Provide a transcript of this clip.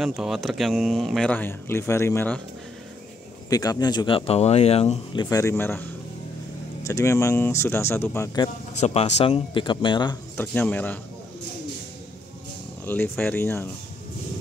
Kan bawa truk yang merah ya, livery merah. Pick upnya juga bawa yang livery merah. Jadi memang sudah satu paket, sepasang pickup merah, truknya merah, liverynya.